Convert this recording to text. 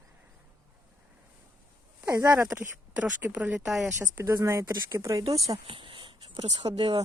Та й зараз трошки пролітає, зараз піду з нею трішки пройдуся, щоб розходила.